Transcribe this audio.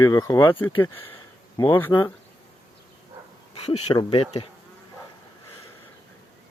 Виховательки можна щось робити.